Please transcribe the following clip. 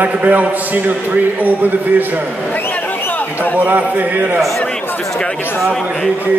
Black Belt Senior 3 Open Division. Itaborá Ferreira. Sweep. Just gotta get the sweep. Gustavo Henrique.